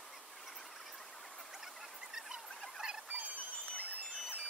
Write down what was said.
(no speech)